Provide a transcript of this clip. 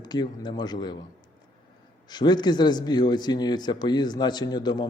Неможливо. Швидкість розбігу оцінюється по її значенню до моменту.